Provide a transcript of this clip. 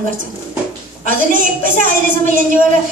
गर्छ। हजुरले एक पैसा अहिलेसम्म एनजिओ र।